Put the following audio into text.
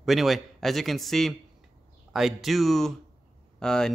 But anyway, as you can see, I do